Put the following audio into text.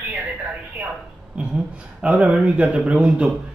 De tradición. Ahora, Verónica, te pregunto,